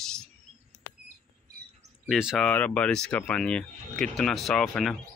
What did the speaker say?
ये सारा बारिश का पानी है, कितना साफ है ना।